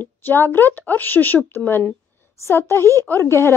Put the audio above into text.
जागृत और सुषुप्त मन, सतही और गहरा।